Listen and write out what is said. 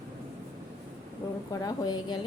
Role করা হয়ে গেলে।